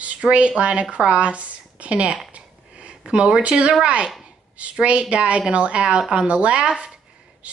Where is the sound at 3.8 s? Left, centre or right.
Right.